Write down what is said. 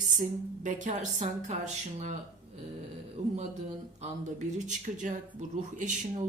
Bekarsan karşına ummadığın anda biri çıkacak. Bu ruh eşin.